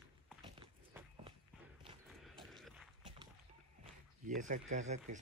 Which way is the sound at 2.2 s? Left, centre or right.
Centre.